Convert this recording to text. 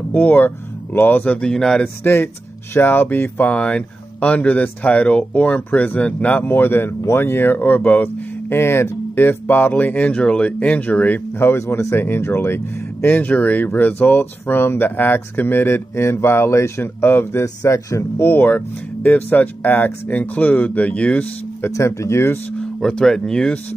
or laws of the United States shall be fined under this title or imprisoned not more than 1 year or both. And if bodily injury, I always want to say injury results from the acts committed in violation of this section, or if such acts include the use, attempted use, or threatened use